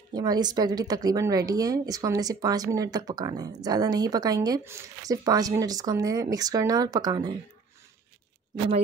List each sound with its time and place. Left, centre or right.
0.1 s speech: centre